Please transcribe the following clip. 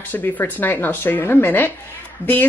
Actually be for tonight, and I'll show you in a minute. These